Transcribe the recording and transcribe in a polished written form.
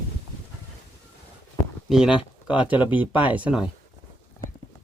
นี่นะ ก็อาจจะระบีป้ายซะหน่อย